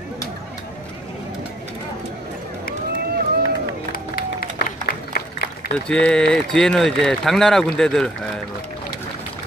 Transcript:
저 뒤에는 이제 당나라 군대들, 뭐.